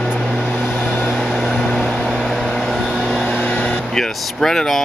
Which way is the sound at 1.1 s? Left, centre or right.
Centre.